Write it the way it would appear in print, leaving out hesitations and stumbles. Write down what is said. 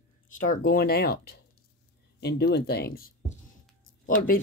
Start going out and doing things. What would be